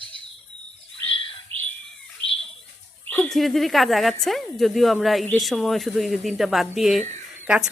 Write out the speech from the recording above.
খুব ধীরে ধীরে কাজ আগাচ্ছে, যদিও আমরা ঈদের সময় শুধু ঈদের দিনটা বাদ দিয়ে কাজ।